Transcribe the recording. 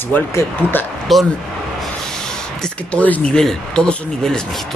Igual que puta, don. Es que todo es nivel, todos son niveles, mijito.